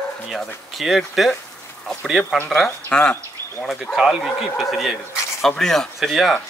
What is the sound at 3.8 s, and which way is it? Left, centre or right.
Speech, centre.